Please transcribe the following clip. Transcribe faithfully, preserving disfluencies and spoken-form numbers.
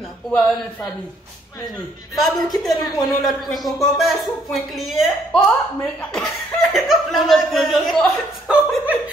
Ou ba wè men Fabi. Meni. Fabi, ou kite nou pou nou lòt prank ankò, pa son prank li ye. Oh, men. Yon lòt prank ankò.